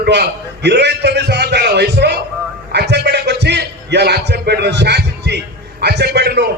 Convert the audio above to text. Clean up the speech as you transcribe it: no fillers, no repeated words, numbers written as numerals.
29 సంవత్సరాల వయసులో అచ్చంపేటకు వచ్చి ఇవాళ అచ్చంపేటను శాసించి అచ్చంపేటను.